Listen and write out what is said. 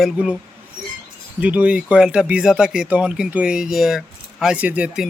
কয়েলগুলো যদি এই কয়েলটা ভিজা থাকে তখন কিন্তু এই যে আইসির যে তিন